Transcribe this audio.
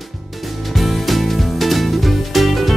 (no speech)